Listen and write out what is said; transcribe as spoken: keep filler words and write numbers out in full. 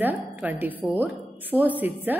twenty-four, four six.